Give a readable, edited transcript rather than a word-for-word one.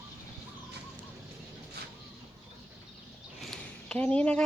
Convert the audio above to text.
แค่นี้นะคะ